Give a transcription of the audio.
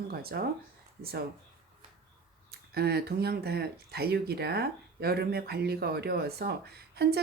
거죠. 그래서 동양 다육이라 여름에 관리가 어려워서 현재.